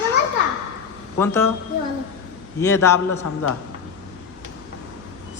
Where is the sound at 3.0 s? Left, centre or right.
Left.